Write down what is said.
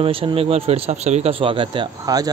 में एक बार फिर से आप सभी का स्वागत है। आज।